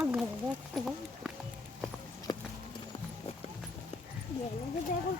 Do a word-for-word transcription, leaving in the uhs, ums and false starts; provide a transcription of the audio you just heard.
ধরে দেখতো। গেলে তো এখন।